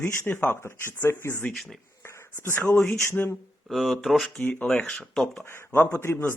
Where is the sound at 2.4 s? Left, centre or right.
Left.